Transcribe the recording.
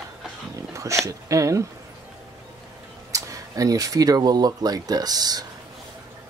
You push it in, and your feeder will look like this.